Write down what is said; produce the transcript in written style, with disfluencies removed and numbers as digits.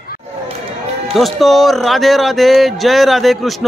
दोस्तों, राधे राधे, जय राधे कृष्ण।